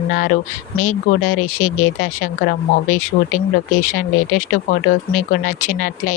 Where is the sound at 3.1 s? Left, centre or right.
Left.